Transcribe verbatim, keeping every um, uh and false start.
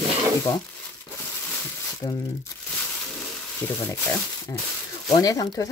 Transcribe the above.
이거 지금 뒤로 보낼까요? 네. 원예상토.